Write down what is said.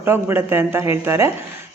ಹೊಟ್ಟೋಗ್ಬಿಡುತ್ತೆ ಅಂತ ಹೇಳ್ತಾರೆ.